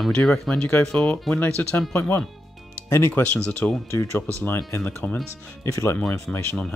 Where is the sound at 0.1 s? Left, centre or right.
Centre.